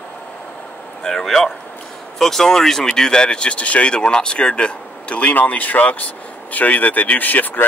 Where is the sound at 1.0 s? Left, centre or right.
Centre.